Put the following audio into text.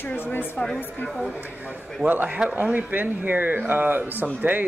With Faroese people? Well, I have only been here some days.